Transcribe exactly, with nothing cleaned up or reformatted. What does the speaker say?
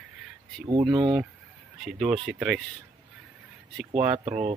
Si uno, si dos, si tres, si four.